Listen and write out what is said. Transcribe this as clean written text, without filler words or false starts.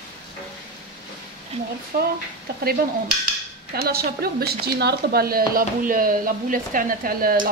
مغرفه تقريبا ونص تاع la chapelure باش تجينا رطبه la boulette تاعنا تاع.